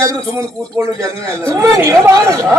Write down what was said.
ಆದ್ರೂ ಸುಮ್ಮನೆ ಕೂತ್ಕೊಳ್ಳು ಜನವೇ ಅಲ್ಲ. ಸುಮ್ಮನೆ ಇರಬಾರದು.